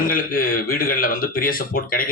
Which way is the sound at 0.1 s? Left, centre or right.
Left.